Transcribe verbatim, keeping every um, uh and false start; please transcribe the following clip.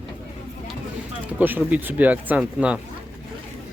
Також робіть собі акцент на